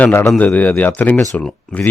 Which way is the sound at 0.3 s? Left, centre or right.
Left.